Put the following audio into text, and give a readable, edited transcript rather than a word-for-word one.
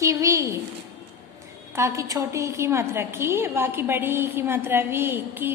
Kiwi. का की छोटी ई की मात्रा की, वा की बड़ी ई की मात्रा वी, की।